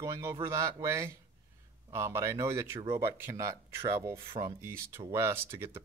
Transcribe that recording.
going over that way. But I know that your robot cannot travel from east to west to get the